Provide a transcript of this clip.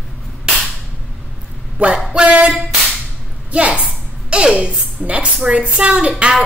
What word? Yes, is. Next word, sound it out.